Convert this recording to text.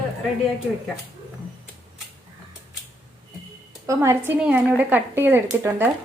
റെഡിയാക്കി വെക്കാം. അപ്പോൾ മരച്ചീനി ഞാനിവിടെ കട്ട് ചെയ്തെടുത്തിട്ടുണ്ട്.